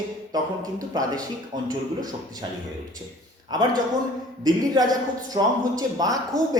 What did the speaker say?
তখন কিন্তু প্রাদেশিক অঞ্চলগুলো শক্তিশালী হয়ে উঠছে। আবার যখন দিল্লির রাজা খুব স্ট্রং হচ্ছে বা খুব